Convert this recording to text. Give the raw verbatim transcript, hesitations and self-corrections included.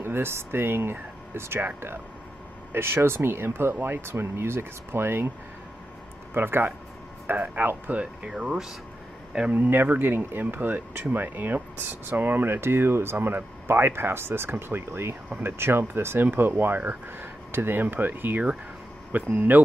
This thing is jacked up. It shows me input lights when music is playing, but I've got uh, output errors, and I'm never getting input to my amps. So what I'm gonna do is I'm gonna bypass this completely. I'm gonna jump this input wire to the input here with no